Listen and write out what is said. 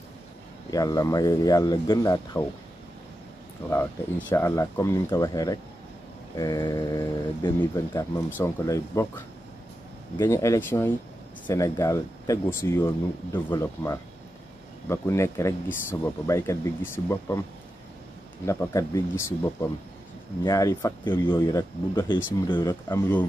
Yàlla may Yàlla gën laa taxaw. Waaw, te incha Allah, comme ni nga ko waxee rek, 2024 moom Sonko lay bokk, gagné élection yi, Sénégal tegu ci yoonu développement, ba ku nekk rek gis sa bopp, baykat bi gis ci boppam, nappkat bi gis ci boppam. Ñaari facteur yooyu rek bu doxee suñu réew rek am réew.